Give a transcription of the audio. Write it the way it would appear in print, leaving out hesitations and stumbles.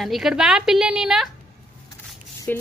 ಈ ಕಡೆ ಬಾ ಪಿಲ್ಲೆ ನೀನು.